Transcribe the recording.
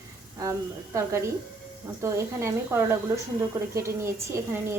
তরকারি। তো এখানে আমি করলাগুলো সুন্দর করে কেটে নিয়েছি। এখানে নিয়ে